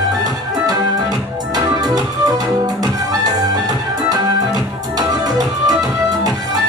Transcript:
(no speech)